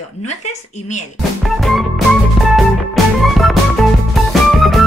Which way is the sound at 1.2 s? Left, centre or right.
Centre.